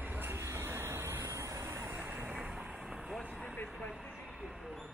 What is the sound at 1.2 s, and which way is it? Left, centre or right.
Vehicle, right.